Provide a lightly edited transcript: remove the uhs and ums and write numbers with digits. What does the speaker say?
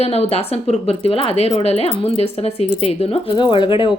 ನಾವು ದಾಸನಪುರಕ್ಕೆ ಬರ್ತೀವಲ್ಲ, ಅದೇ ರೋಡಲ್ಲೇ ಅಮ್ಮನ ದೇವಸ್ಥಾನ ಸಿಗುತ್ತೆ ಇದನ್ನು. ಇವಾಗ ಒಳಗಡೆ.